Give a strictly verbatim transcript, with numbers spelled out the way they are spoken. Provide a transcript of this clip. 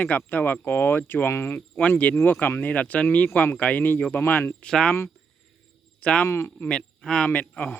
นะครับแต่ว่าก็ช่วงวันเย็นหัวค่ำนี่รัศมีความไกลนี่อยู่ประมาณสาม สามเมตรห้าเมตรอ๋อ